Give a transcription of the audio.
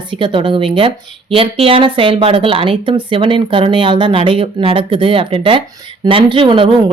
ரசிக்க தொடங்குவீங்க. இயற்கையான செயல்பாடுகள் அனைத்தும் சிவனின் கருணையால் தான் நடக்குது அப்படின்ற நன்றி உணர்வு.